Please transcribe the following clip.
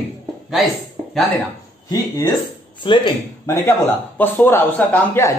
Guys ध्यान देना, he is sleeping. मैंने क्या बोला? वह सो रहा है, उसका काम क्या है?